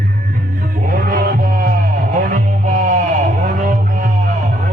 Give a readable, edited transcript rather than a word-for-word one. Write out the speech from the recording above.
Bonoma, Bonoma, Bonoma.